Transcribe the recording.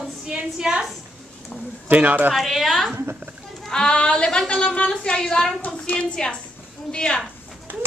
Ciencias. De nada. Tarea. Levantan la mano si ayudaron con ciencias un día.